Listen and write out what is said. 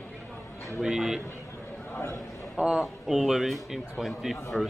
We are living in 21st